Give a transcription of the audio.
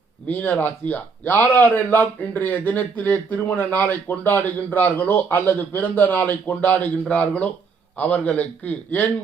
மீனராசியார். யாரெல்லாம் இன்றைய தினத்திலே திருமண நாளை கொண்டாடுகின்றார்களோ அல்லது பிறந்த நாளை கொண்டாடுகின்றார்களோ அவர்களுக்கு என்